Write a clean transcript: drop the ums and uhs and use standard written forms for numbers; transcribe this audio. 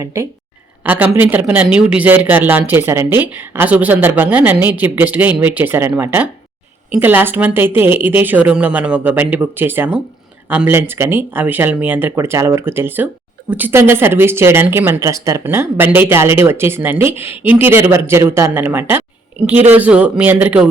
అంటే ఆ కంపెనీ తరపున new Dzire car launch చేశారండి. ఆ శుభ సందర్భంగా నన్ను చీఫ్ గెస్ట్గా ఇన్వైట్ చేశారనమాట. ఇంకా లాస్ట్ మంత్ అయితే ఇదే షోరూంలో మనం ఒక బండి బుక్ చేశాము అంబులెన్స్ కని. ఆ విషయాలు మీ అందరికి కూడా చాలా వరకు తెలుసు. ఉచితంగా సర్వీస్ చేయడానికి మన ట్రస్ట్ తరపున బండి అయితే ఆల్రెడీ వచ్చేసిందండి. ఇంటీరియర్ వర్క్ జరుగుతుందన్నమాట. ఇంక ఈరోజు మీ అందరికీ ఒక